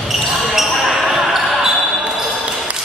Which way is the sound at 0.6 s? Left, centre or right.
Centre.